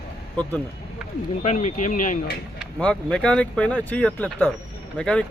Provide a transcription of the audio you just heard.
పొద్దున్న. దీనిపైన మీకు ఏం న్యాయం కావాలి? మాకు మెకానిక్ పైన చెయ్యి ఎట్లెత్తారు మెకానిక్?